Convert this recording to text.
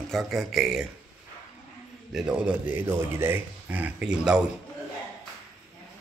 Có cái kệ để đổ đồ, để đồ gì để cái giường đôi.